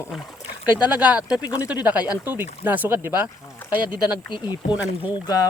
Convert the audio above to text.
Kay talaga, tipiko nito dida kay an tubig nasugad, di ba? Oo. Kaya dida nag-iipon an hugaw.